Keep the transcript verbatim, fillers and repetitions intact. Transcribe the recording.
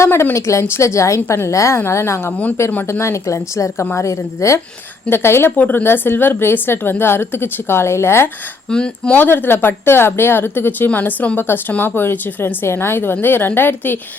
Madam இன்னைக்கு லஞ்சில் join பண்ணல. அதனால் நாங்கள் மூணு பேர் மட்டும்தான் இன்றைக்கி லஞ்சில் இருக்க மாதிரி இருந்தது. இந்த கையில் போட்டிருந்த சில்வர் பிரேஸ்லெட் வந்து அறுத்துக்குச்சு. காலையில் மோதிரத்தில் பட்டு அப்படியே அறுத்துக்குச்சு. மனசு ரொம்ப கஷ்டமாக போயிடுச்சு ஃப்ரெண்ட்ஸ். ஏன்னா இது வந்து ரெண்டாயிரத்தி